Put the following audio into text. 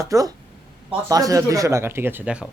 মাত্র 5200 টাকা। ঠিক আছে, দেখাও।